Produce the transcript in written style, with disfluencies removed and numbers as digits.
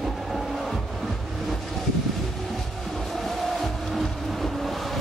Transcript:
(no speech)